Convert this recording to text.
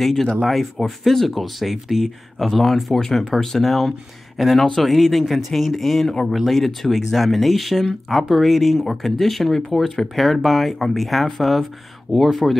Endanger the life or physical safety of law enforcement personnel. And then also anything contained in or related to examination, operating, or condition reports prepared by, on behalf of, or for the